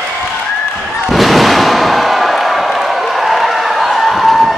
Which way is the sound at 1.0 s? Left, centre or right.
Centre.